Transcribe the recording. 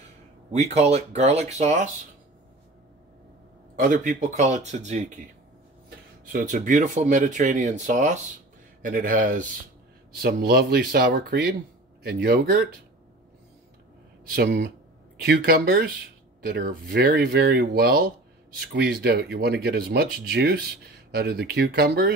We call it garlic sauce. Other people call it tzatziki. So it's a beautiful Mediterranean sauce, and it has some lovely sour cream and yogurt, some cucumbers that are very, very well squeezed out. You want to get as much juice out of the cucumbers.